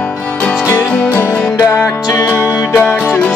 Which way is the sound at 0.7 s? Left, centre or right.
Left.